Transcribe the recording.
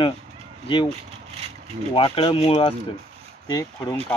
जे वाकडं मूळ असतं ते खोडून.